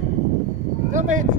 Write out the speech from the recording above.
Damit.